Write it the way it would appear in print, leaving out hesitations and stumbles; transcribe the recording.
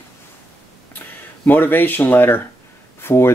Motivation letter for